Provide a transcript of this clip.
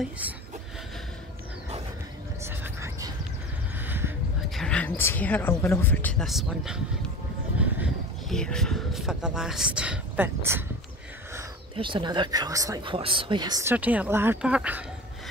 Let's have a quick look around here. I'm going over to this one here for the last bit. There's another cross like what I saw yesterday at Larbert.